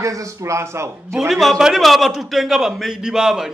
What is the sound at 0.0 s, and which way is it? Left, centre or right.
Speech, right.